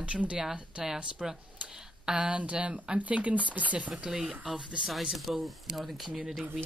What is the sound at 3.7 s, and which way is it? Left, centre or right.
Speech, right.